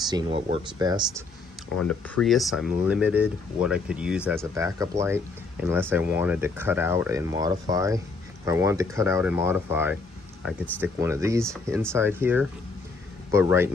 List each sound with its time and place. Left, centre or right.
0.1 s speech: centre
1.9 s speech: centre